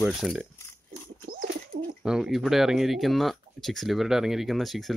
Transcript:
ബേഡ്സിന്റെ ഇവിടെ ഇറങ്ങിയിരിക്കുന്ന ചിക്സിൽ, ഇവരുടെ ഇറങ്ങിയിരിക്കുന്ന ചിക്സിൽ.